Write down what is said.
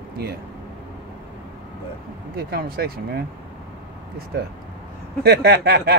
Yeah. But good conversation, man. Good stuff.